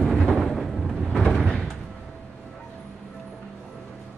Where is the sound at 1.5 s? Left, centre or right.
Centre.